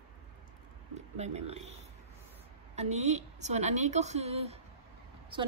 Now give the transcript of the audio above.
ใบใหม่ๆ อันนี้ส่วนอันนี้ก็คือ ส่วน